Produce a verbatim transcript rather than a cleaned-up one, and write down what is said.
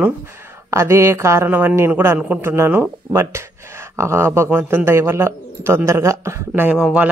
అదే కారణం అని నేను కూడా అనుకుంటున్నాను. బట్ భగవంతుని దయ వల్ల తొందరగా నయం అవ్వాలి.